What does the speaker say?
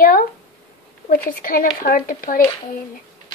Which is kind of hard to put it in.